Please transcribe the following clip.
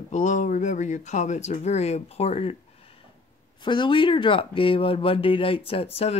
Below. Remember, your comments are very important for the Wiener Drop game on Monday nights at 7